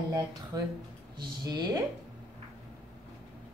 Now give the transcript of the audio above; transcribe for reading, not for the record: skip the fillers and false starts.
Lettre G.